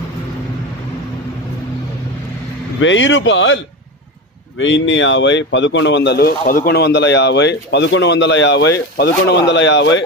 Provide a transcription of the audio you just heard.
1000 రూపాయలు, 1050, 1100, 1150, 1150, 1150.